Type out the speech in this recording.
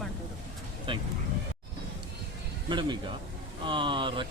ಮಾಡ್ಬೋದು. Thank you madam. ಈಗ.